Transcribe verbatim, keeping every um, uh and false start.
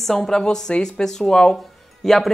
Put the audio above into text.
Para vocês, pessoal. E a